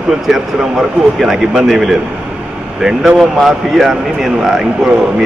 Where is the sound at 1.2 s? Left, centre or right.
Centre.